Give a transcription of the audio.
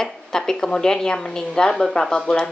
Tapi kemudian ia meninggal beberapa bulan.